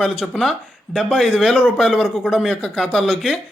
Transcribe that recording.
చొప్పున 75,000 రూపాయల వరకు కూడా మీ యొక్క ఖాతాల్లోకి.